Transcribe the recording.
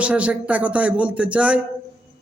শেষ একটা কথাই বলতে চাই।